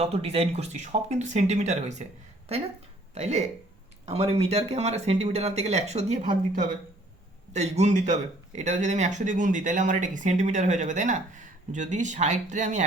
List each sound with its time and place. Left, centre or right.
0.0 s speech: right
3.2 s speech: right